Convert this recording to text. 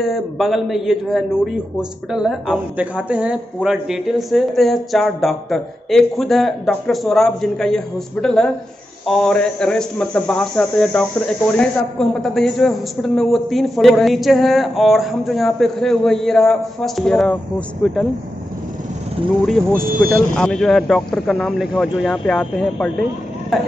बगल में ये जो है नूरी हॉस्पिटल है। हम दिखाते हैं पूरा डिटेल से। हैं चार डॉक्टर, एक खुद है डॉक्टर सोराब जिनका ये हॉस्पिटल है और रेस्ट मतलब बाहर से आते हैं डॉक्टर। एक और आपको हम बताते हैं ये जो है हॉस्पिटल में वो 3 फ्लोर है, नीचे है और हम जो यहाँ पे खड़े हुए ये रहा फर्स्ट, ये रहा हॉस्पिटल नूरी हॉस्पिटल। आपने जो है डॉक्टर का नाम लिखा हुआ जो यहाँ पे आते हैं पर डे।